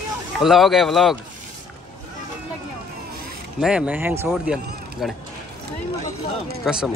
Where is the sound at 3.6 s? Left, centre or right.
Centre.